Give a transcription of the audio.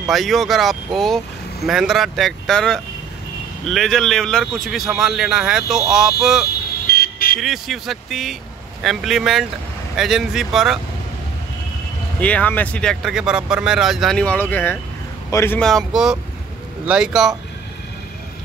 भाइयों, अगर आपको महिंद्रा tractor, laser leveller कुछ भी सामान लेना है तो आप श्री शिव शक्ति इम्प्लीमेंट एजेंसी पर, ये यहाँ मैसी ट्रैक्टर के बराबर में राजधानी वालों के हैं। और इसमें आपको लाइका।